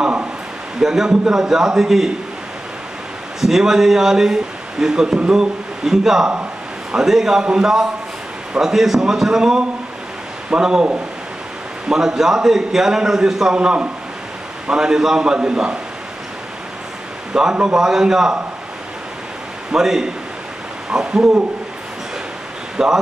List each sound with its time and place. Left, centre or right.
0.7 s speech: centre
3.3 s speech: centre
11.9 s speech: centre
17.3 s speech: centre
19.7 s speech: centre
22.8 s speech: centre